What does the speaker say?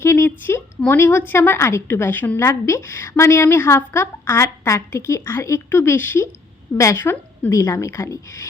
নিচ্ছি, মনে হচ্ছে আমার আরেকটু বেসন লাগবে, মানে আমি হাফ কাপ আর তার থেকে আর একটু বেশি বেসন দিলাম এখানে।